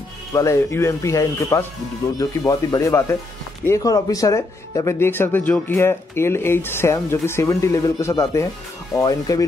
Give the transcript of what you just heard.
वाले UMP है इनके पास, जो कि बहुत ही बढ़िया बात है। एक और ऑफिसर है यहाँ पे देख सकते हैं जो कि है LH Sam, जो कि 70 लेवल के साथ आते हैं और इनका भी।